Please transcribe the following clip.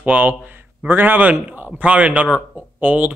Well, we're gonna have probably another old